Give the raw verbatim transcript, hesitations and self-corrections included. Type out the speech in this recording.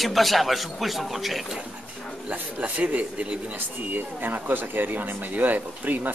Si basava su questo concetto. La, la fede delle dinastie è una cosa che arriva nel Medioevo. Prima.